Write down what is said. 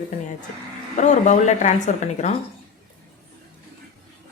இது பண்ணியாச்சு. அப்புறம் ஒரு பவுலில் ட்ரான்ஸ்ஃபர் பண்ணிக்கிறோம்.